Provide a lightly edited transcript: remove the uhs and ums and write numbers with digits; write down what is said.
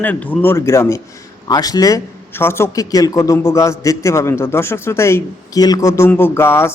ধুনট গ্রামে আসলে স্বচক্ষে কেলকদম্ব গাছ দেখতে পাবেন। তো দর্শক শ্রোতা, এই কেলকদম্ব গাছ